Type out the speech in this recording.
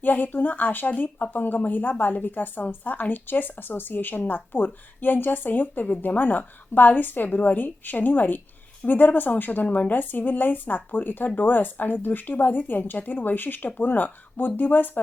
या हेतूनं आशादीप अपंग महिला बालविकास संस्था आणि चेस असोसिएशन नागपूर यांच्या संयुक्त विद्यमानं 22 फेब्रुवारी शनिवारी विदर्भ संशोधन मंडळ, सिव्हिल लाईन्स, नागपूर इथं डोळस आणि दृष्टीबाधित यांच्यातील वैशिष्ट्यपूर्ण बुद्धिबळ.